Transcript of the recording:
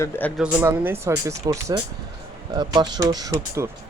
এক ডজন আনি নেই, 6 পিস পড়ছে 570।